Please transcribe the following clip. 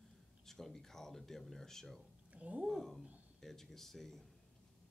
It's going to be called the Debonair Show. Ooh. As you can see,